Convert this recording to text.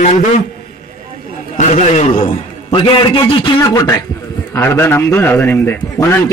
ನಂದು, ಅರ್ಧ ಇವ್ರದು. Okay, 2 KG ಚಿನ್ನ ಕೊಟ್ರೆ. ಅರ್ಧ ನಮ್ದು, ಅರ್ಧ ನಿಮ್ದೆ. ಒಂದೊಂದು.